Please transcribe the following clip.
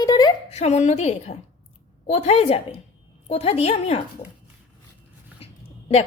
মিটারের সমোন্নতি রেখা কোথায় যাবে, কোথা দিয়ে আমি আঁকবো? দেখো।